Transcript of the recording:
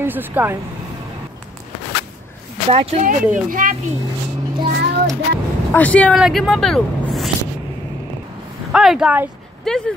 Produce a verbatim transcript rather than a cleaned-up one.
Subscribe. Back to the video. Happy. I see you when I get my bill. Alright guys, this is